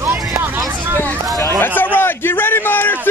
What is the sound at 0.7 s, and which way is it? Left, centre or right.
Speech, right.